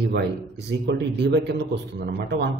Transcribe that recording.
is equal to dy కిందకు వస్తుంది అనమాట. 1.